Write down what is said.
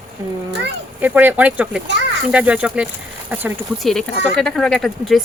এরপরে অনেক চকলেট, কিন্ডার জয় চকলেট। আচ্ছা, আমি একটু গুছিয়ে রেখে, চকলেট দেখানোর আগে একটা ড্রেস।